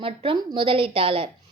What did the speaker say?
மற்றும் முதலீட்டாளர்.